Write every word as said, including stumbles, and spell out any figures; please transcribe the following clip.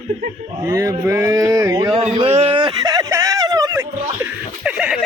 ഏ ബേ, യാ അല്ലാ.